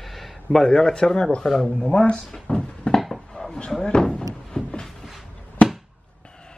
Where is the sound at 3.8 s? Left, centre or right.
Centre.